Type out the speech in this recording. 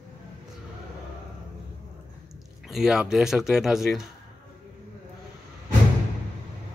ये आप देख सकते हैं नाज़रीन।